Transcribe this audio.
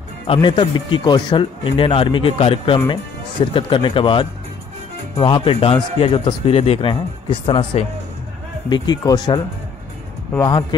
अभिनेता Vicky Kaushal Indian army के कार्यक्रम में शिरकत करने के बाद वहां पे डांस किया। जो तस्वीरें देख रहे हैं किस तरह से विक्की कौशल वहां के।